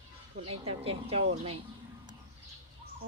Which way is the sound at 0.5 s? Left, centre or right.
Right.